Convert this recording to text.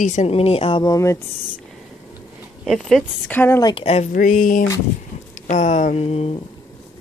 Decent mini album. It fits kind of like every